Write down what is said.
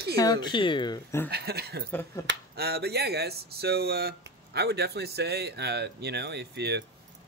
How cute. But yeah, guys, so I would definitely say, you know, if you